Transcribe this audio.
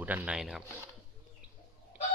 ด้านในนะครับ